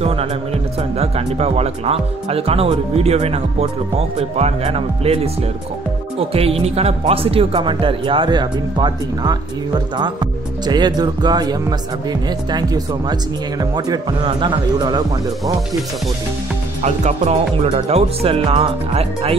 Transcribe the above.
நல்ல மெயின்டெனன்ஸும் இருந்தால் கண்டிப்பாக வளர்க்கலாம். அதுக்கான ஒரு வீடியோவே நாங்கள் போட்டிருக்கோம், போய் பாருங்கள், நம்ம பிளேலிஸ்ட்டில் இருக்கோம். ஓகே, இன்னைக்கான பாசிட்டிவ் கமெண்டர் யார் அப்படின்னு பார்த்தீங்கன்னா இவர் தான், ஜெயதுர்கா MS அப்படின்னு. Thank you so much. நீங்கள் எங்களை மோட்டிவேட் பண்ணதுனால தான் நாங்கள் இவ்வளோ அளவுக்கு வந்திருக்கோம். Keep supporting. அதுக்கப்புறம் உங்களோட டவுட்ஸ் எல்லாம்.